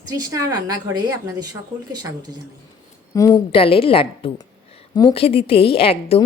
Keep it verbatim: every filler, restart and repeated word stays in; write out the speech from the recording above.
তৃষ্ণা রান্নাঘরে আপনাদের সকলকে স্বাগত জানাই। মুগ ডালের লাড্ডু মুখে দিতেই একদম।